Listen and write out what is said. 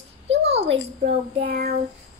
You always broke down.